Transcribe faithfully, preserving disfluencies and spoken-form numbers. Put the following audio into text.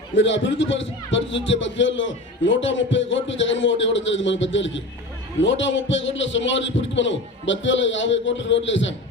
మీరు అభివృద్ధి పరిస్థితి పరిస్థితి వచ్చే బద్వేల్లో నూట ముప్పై కోట్లు జగన్మోహన్ రెడ్డి ఇవ్వడం జరిగింది మన బద్వేలకి. నూట ముప్పై కోట్ల సుమారు ఇప్పటికి మనం బద్వేలో యాభై కోట్ల రోడ్లు వేసాం.